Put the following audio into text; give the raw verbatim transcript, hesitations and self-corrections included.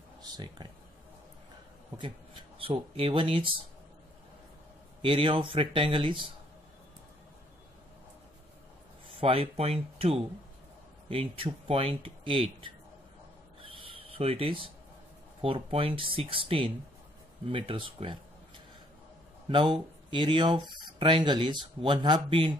Second. Okay, so A one is area of rectangle is five point two into zero point eight, so it is four point one six meter square. Now area of triangle is one half b.